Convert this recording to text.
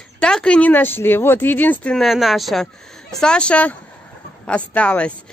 Так и не нашли. Вот единственная наша Саша осталась.